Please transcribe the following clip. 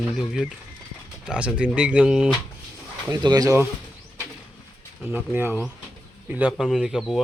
Tindog yun. Taas ang tindig ng ito, guys, oh. Anak niya, oh. Pila pa man ni kabuwan.